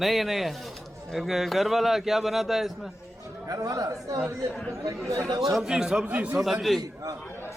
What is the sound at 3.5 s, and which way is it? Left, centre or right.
Speech, right.